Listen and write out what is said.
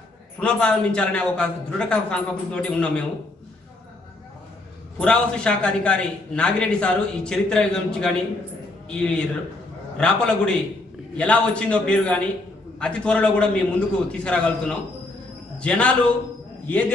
పునఃప్రారంభించాలనే ఒక దృఢ సంకల్పంతో ఉన్నాం మేము. పురావస్తు శాఖ అధికారి నాగిరెడ్డి సారు ఈ చరిత్ర గురించి కానీ, ఈ రాపల గుడి ఎలా వచ్చిందో పేరు కానీ అతి త్వరలో కూడా మేము ముందుకు తీసుకురాగలుగుతున్నాం. జనాలు ఏ